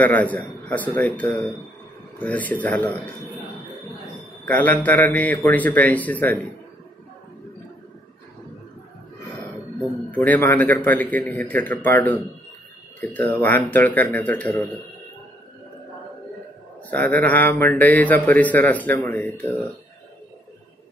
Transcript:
राजा हा सुद्धा इथं प्रदर्शित झाला होता. कालांतराने 1982 साली पुणे महानगरपालिकेने हे थिएटर पाडून तिथं वाहनतळ करण्याचं ठरवलं. साधारण हा मंडईचा परिसर असल्यामुळे इथं.